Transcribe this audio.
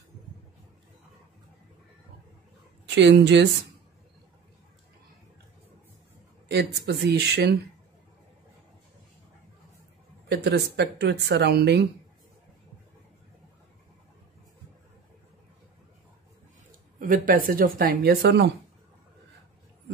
Changes its position with respect to its surrounding with passage of time, yes or no?